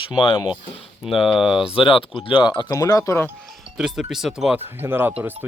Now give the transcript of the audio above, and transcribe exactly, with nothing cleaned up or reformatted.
Маємо е, зарядку для акумулятора триста п'ятдесят ват, генератори.